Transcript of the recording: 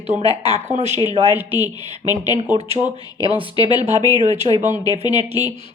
তোমরা এখনও সেই লয়্যালটি মেনটেন করছো এবং স্টেবলভাবেই রয়েছো এবং ডেফিনেটলি।